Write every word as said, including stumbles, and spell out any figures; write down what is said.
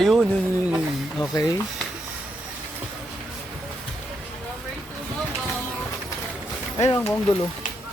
Ayun, yun, yun, yun. Okay. Ayun, ang Mongolo.